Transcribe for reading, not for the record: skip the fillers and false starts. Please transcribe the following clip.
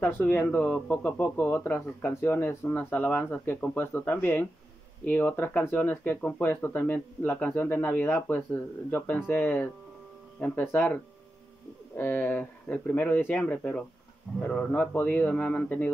Estar subiendo poco a poco otras canciones, unas alabanzas que he compuesto también y otras canciones que he compuesto también. La canción de Navidad, pues yo pensé empezar el 1 de diciembre, pero no he podido, me ha mantenido.